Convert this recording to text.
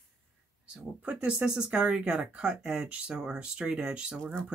So we'll put this has already got a cut edge, so, or a straight edge, so we're going to put